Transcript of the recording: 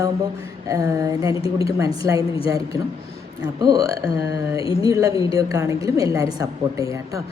ആകുമ്പോൾ എന്റെ അനിയത്തി കൂടിക്ക് മനസ്സിലായെന്ന് വിചാരിക്കണം. അപ്പോൾ ഇനിയുള്ള വീഡിയോ ഒക്കെ ആണെങ്കിലും എല്ലാവരും സപ്പോർട്ട് ചെയ്യുക കേട്ടോ.